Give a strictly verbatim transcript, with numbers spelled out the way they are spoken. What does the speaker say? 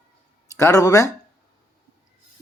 का रे बाब्या?